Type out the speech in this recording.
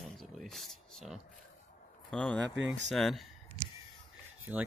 Ones at least. So, well, that being said, if you like